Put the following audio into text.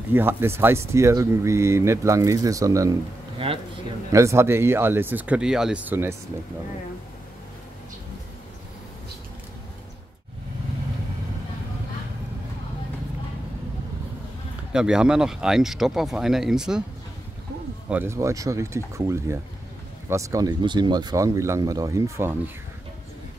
Hier, das heißt hier irgendwie nicht Langnese, sondern Herzchen. Ja, das hat ja eh alles. Das gehört eh alles zu Nestle, glaube ich. Ja, wir haben ja noch einen Stopp auf einer Insel. Aber das war jetzt schon richtig cool hier. Ich weiß gar nicht, ich muss ihn mal fragen, wie lange wir da hinfahren. Ich